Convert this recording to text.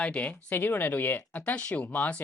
လိုက်တဲ့ဆယ်ဂျီရိုနယ်ဒိုရဲ့အသက်ရှူမှားစရာ။